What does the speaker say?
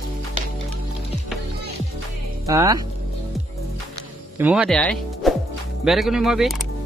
Ha? Imuha di ay? Bere ko nimo bi.